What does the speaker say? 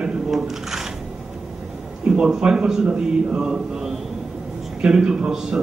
About 5% of the chemical process.